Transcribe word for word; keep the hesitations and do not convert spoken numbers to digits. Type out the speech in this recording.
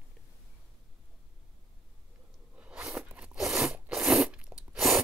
(no speech)